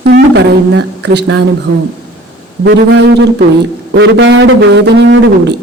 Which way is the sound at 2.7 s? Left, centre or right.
Right.